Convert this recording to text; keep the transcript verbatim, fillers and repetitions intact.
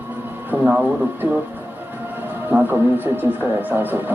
तो ना वो रुकती और ना कभी उसे चीज का एहसास होता।